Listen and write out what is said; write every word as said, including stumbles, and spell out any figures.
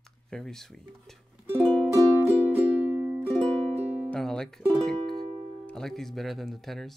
Very sweet. I don't know, I like, I think I like these better than the tenors.